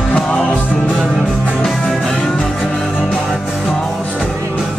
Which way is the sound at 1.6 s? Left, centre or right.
Centre.